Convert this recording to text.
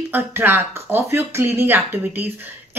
A track of your cleaning activities.